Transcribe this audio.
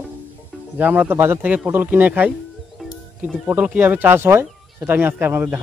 যে আমরা তো বাজার থেকে পটল কিনে খাই, কিন্তু পটল কীভাবে চাষ হয় সেটা আমি আজকে আপনাদের দেখা।